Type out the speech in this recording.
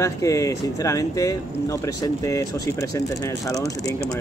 Es que, sinceramente, no presentes o sí presentes en el salón, se tienen que poner.